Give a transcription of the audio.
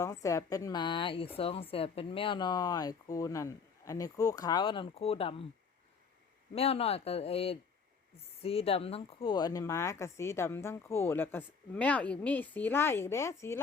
องแสบเป็นหมาอีกสองแสบเป็นแมวน้อย คู่นั่นอันนี้คู่ขาวอันนั้นคู่ดำ แมวน้อยก็ไอ้ สีดำทั้งคู่ อันนี้หมาก็สีดำทั้งคู่ แล้วก็แมวอีกมีสีลายอีกเด้สี